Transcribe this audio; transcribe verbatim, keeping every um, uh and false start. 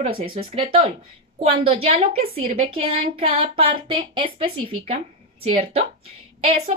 Proceso excretorio. Cuando ya lo que sirve queda en cada parte específica, ¿cierto? Eso.